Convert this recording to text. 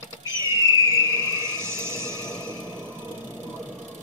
(no speech)